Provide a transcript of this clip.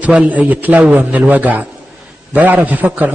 يتلوى من الوجع، ده يعرف يفكر.